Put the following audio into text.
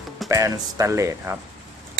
แปนสแตนเลสครับ